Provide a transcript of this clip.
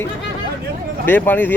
બે પાણીથી.